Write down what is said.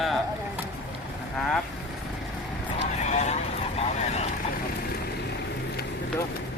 นะครับ